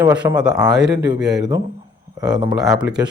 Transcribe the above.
വർഷം അത് 1000 രൂപയായിരുന്നു. നമ്മൾ ആപ്ലിക്കേഷൻ.